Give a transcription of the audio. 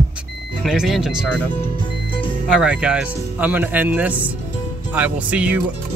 And there's the engine startup. Alright guys, I'm gonna end this. I will see you.